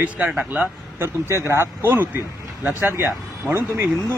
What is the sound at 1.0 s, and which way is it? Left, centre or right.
A man's voice, right.